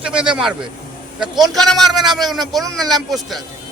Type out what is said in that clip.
বেঁধে মারবে। তা কোনখানে মারবেন আপনি বলুন না ল্যাম্পপোস্টটা।